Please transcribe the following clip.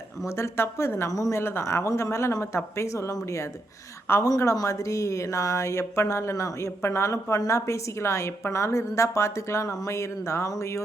முதல் தப்பு அது நம்ம மேலே தான். அவங்க மேலே நம்ம தப்பே சொல்ல முடியாது. அவங்கள மாதிரி நான் எப்போனாலும் பண்ணால் பேசிக்கலாம், எப்போனாலும் இருந்தால் பார்த்துக்கலாம். நம்ம இருந்தால் அவங்க.